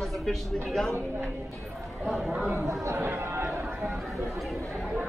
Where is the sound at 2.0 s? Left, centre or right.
Centre.